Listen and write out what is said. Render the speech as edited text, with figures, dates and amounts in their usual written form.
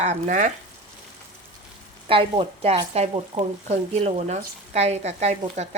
ามนะ ไก่บดจ้ะไก่บดคงครึ่งกิโลเนาะไก่กับไก่บดกับ